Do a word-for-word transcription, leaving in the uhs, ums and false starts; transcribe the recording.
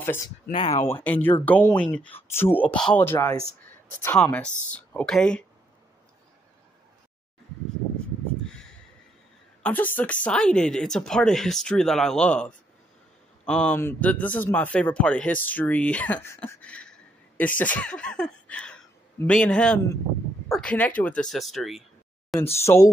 Office now, and you're going to apologize to Thomas, okay? I'm just excited. It's a part of history that I love. Um, th- this is my favorite part of history. It's just me and him are connected with this history. And so